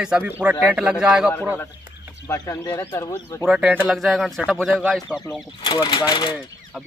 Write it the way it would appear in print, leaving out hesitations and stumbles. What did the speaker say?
अभी पूरा टेंट लग जाएगा, पूरा बचन दे रहे तरबूज, पूरा टेंट लग जाएगा, सेटअप हो जाएगा। तो आप लोगों को पूरा दिखाएंगे। अभी।